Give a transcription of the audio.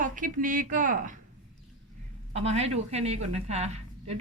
คลิปนี้ก็ เอามาให้ดูแค่นี้ก่อนนะคะ